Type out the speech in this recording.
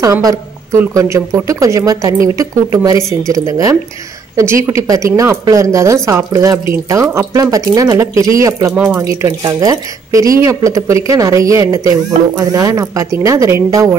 சாம்பார் தூள் கொஞ்சம் போட்டு கொஞ்சமாக தண்ணி விட்டு கூட்டு மாதிரி செஞ்சுருந்தேங்க. ஜீக்குட்டி பார்த்தீங்கன்னா அப்பளம் இருந்தால் தான் சாப்பிடுவேன் அப்படின்ட்டான். அப்பளம் பார்த்தீங்கன்னா நல்லா பெரிய அப்பளமாக வாங்கிட்டு வந்துட்டாங்க. பெரிய அப்பளத்தை பொரிக்க நிறைய எண்ணெய் தேவைப்படும். அதனால நான் பார்த்தீங்கன்னா அதை ரெண்டாக